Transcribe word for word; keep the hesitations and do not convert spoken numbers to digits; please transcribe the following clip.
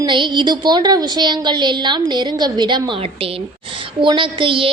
உன்னை இது போன்ற விஷயங்கள் எல்லாம் நெருங்க விட மாட்டேன். உனக்கு.